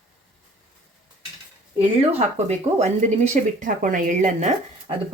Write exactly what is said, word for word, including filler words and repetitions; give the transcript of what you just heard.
ಎಳ್ಳು ಹಾಕ್ಕೋಬೇಕು. ಒಂದು ನಿಮಿಷ ಬಿಟ್ಟು ಹಾಕೋಣ ಎಳ್ಳನ್ನು. ಅದು.